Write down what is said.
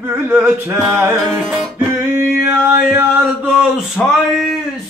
Bülbül öter, dünya yar dolsa.